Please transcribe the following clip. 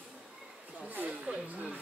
上次也是。